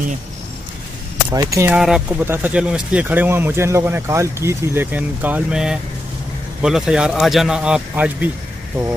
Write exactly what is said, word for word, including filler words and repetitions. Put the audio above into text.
बाइकें यार आपको बताता चलूँ इसलिए खड़े हुए हैं, मुझे इन लोगों ने कॉल की थी लेकिन कॉल में बोला था यार आ जाना आप आज भी, तो।